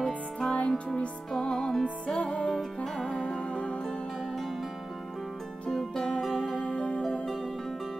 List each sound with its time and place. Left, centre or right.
0.0 s music: left
2.0 s music: left
2.5 s music: centre
3.3 s music: left
5.7 s music: centre; by 7.0 s left